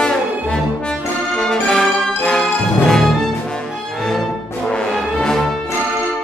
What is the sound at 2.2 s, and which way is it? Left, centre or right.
Music, centre.